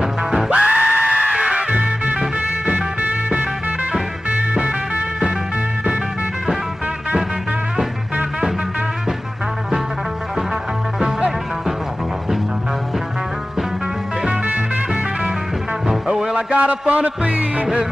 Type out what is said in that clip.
Oh, well, I got a funny feeling.